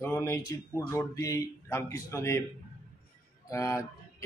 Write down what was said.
ধরুন এই চিতপুর রোড দিয়েই রামকৃষ্ণদেব।